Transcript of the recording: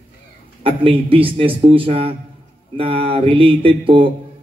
At may business po siya na related po.